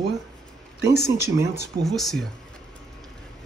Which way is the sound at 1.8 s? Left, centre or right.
Centre.